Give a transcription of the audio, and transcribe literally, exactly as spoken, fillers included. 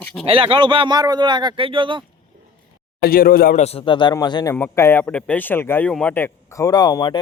એટલે કાળુભાઈ મારવા દોડા કાંઈક કહી ગયો તો. આજે રોજ આપણે સત્તાધારમાં છે ને મકાઈ આપણે સ્પેશિયલ ગાયો માટે ખવડાવવા માટે.